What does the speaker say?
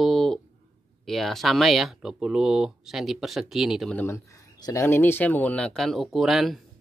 Ya sama ya, 20 cm persegi nih teman-teman. Sedangkan ini saya menggunakan ukuran